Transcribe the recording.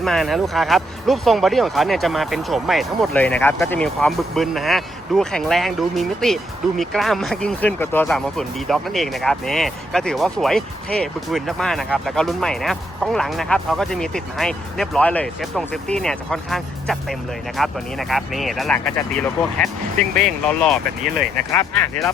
มานะลูกค้าครับรูปทรง body ของเขาเนี่ยจะมาเป็นโฉมใหม่ทั้งหมดเลยนะครับก็จะมีความบึกบึนนะฮะดูแข็งแรงดูมีมิติ ดูมีกล้ามมากยิ่งขึ้นกว่าตัว 360 D Dog นั่นเองนะครับนี่ก็ถือว่าสวยเท่บึกบึนมากๆนะครับแล้วก็รุ่นใหม่นะกล้องหลังนะครับเขาก็จะมีติดมาให้เรียบร้อยเลย safety เนี่ยจะค่อนข้างจัดเต็มเลยนะครับตัวนี้นะครับนี่ด้านหลังก็จะตีโลโก้ Cat เบ้งๆหล่อๆแบบนี้เลยนะครับอ่ะเดี๋ยวเรา